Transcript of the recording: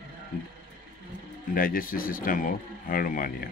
Digestive system of Herdmania.